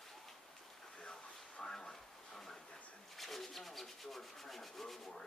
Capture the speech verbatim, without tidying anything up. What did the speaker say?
Finally, somebody gets it. So he's gonna restore print of Road Warrior.